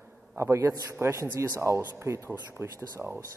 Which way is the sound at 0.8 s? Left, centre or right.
Right.